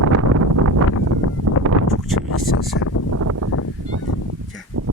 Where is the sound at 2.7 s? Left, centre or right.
Left.